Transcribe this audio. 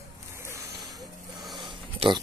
Так.